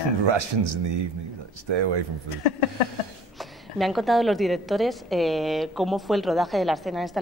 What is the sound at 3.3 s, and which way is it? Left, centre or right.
A woman's voice, centre.